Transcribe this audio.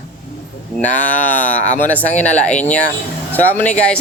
Na, amo na sang inalain niya. So, amo ni guys.